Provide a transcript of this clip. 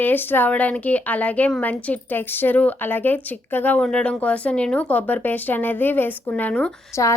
Taste రావడానికి, అలాగే మంచి టెక్స్చరు, అలాగే చిక్కగా ఉండడం కోసం నేను కొబ్బరి పేస్ట్ అనేది వేసుకున్నాను. చాలా.